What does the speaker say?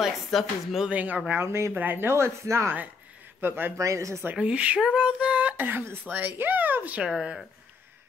Like stuff is moving around me, but I know it's not. But my brain is just like, are you sure about that? And I'm just like, yeah, I'm sure.